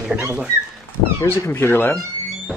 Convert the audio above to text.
Here, have a look. Here's a computer lab.